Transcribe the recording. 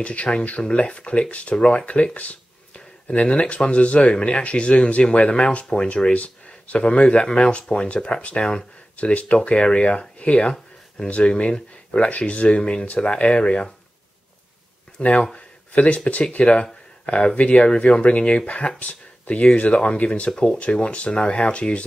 To change from left clicks to right clicks. And then the next one's a zoom, and it actually zooms in where the mouse pointer is. So if I move that mouse pointer perhaps down to this dock area here and zoom in, it will actually zoom into that area. Now for this particular video review I'm bringing you, perhaps the user that I'm giving support to wants to know how to use